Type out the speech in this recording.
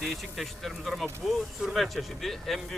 Değişik çeşitlerimiz var ama bu sürme çeşidi en büyük.